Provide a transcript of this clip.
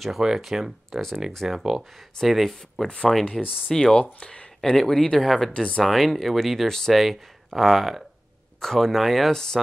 Jehoiakim, as an example, say they would find his seal, and it would either have a design, it would either say Coniah,